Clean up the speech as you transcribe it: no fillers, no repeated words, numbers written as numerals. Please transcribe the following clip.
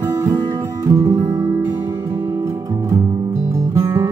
(no speech)